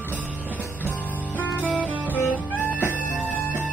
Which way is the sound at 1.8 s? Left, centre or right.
Right.